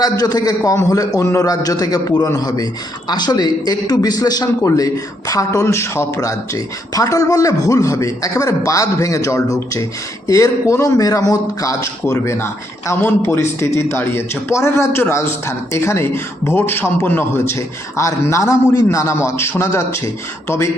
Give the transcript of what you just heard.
রাজ্য থেকে কম হলে অন্য রাজ্য থেকে পূরণ হবে। আসলে একটু বিশ্লেষণ করলে ফাটল সব রাজ্যে, ফাটল বললে ভুল হবে, একেবারে বাঁধ ভেঙে জল ঢুকছে, এর কোনো মেরামত কাজ করবে না, এমন পরিস্থিতি দাঁড়িয়েছে। পরের রাজ্য রাজস্থান, এখানে ভোট সম্পন্ন হয়েছে আর নানা মুনির নানা মত শোনা যাচ্ছে। তবে